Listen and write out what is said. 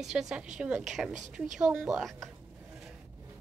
This was actually my chemistry homework.